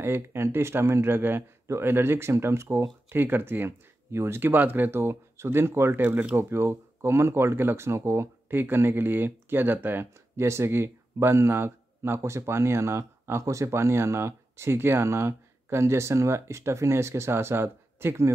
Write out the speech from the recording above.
एक antihistamine drug है जो एलर्जिक सिम्टम्स को ठीक करती है। यूज की बात करें तो सुदिन कोल्ड टैबलेट का उपयोग कॉमन कोल्ड के लक्षणों को ठीक करने के लिए किया जाता है, जैसे कि बंद नाक, नाकों से पानी आना, आंखों से पानी आना, छींके आना, कंजेशन व स्टफीनेस के साथ साथ थिक।